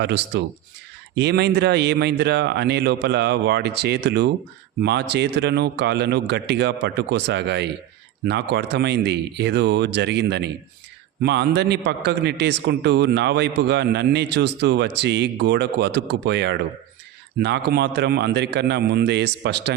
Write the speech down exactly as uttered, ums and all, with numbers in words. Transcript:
అరుస్తూ. ఏమైందిరా ఏమైందిరా అనే లోపల వాడి చేతులు మా చేతులను కాళ్ళను గట్టిగా పట్టుకోసాగాయి. నాకు అర్థమైంది ఏదో జరిగిందని. మా అందరినీ పక్కకు నెట్టేసుకుంటూ నా వైపుగా నన్నే చూస్తూ వచ్చి గోడకు అతుక్కుపోయాడు. నాకు మాత్రం అందరికన్నా ముందే స్పష్టంగా.